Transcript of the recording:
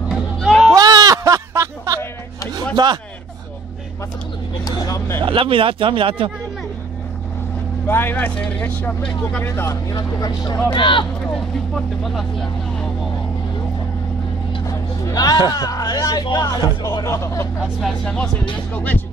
Dai. Ma sta punto ti confondo a me. Dammi un attimo, dammi un attimo. Vai, vai, se riesci a me. Il tuo capitano, mira il tuo capitano. No, più forte, falla. Ah, dai, cazzo! Aspetta, mo se riesco qui ci.